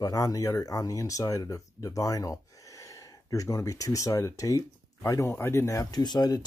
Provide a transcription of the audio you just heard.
But on the inside of the vinyl, there's going to be two-sided tape. I didn't have two-sided